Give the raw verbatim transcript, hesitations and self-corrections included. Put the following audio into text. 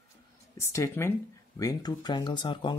Statement: when two triangles are congruent.